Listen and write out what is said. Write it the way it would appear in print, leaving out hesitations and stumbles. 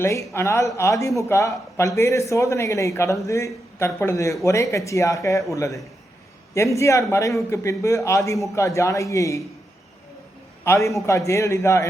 ஆனால் அதிமுக பல்வேறு சோதனைகளை கடந்து தற்பொழுது ஒரே கட்சியாக உள்ளது. எம்ஜிஆர் மறைவுக்கு பின்பு அதிமுக ஜானகியை அதிமுக ஜெயலலிதா.